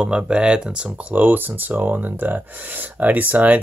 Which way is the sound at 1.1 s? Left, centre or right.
Right.